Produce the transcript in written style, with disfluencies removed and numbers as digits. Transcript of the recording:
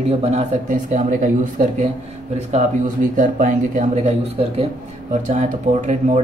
Video बना सकते हैं इस कैमरे का यूज़ करके, और इसका आप यूज़ भी कर पाएंगे कैमरे का यूज़ करके। और चाहें तो पोर्ट्रेट मोड।